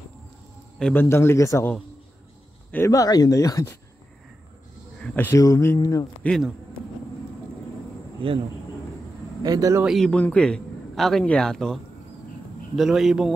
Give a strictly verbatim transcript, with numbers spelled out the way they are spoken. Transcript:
Eh, bandang ligas ako. Eh, baka yun na yun. Assuming, no. Yun, oh. Yan, oh. Eh, dalawa ibon ko eh. Akin kaya to? Dalawa ibon ko.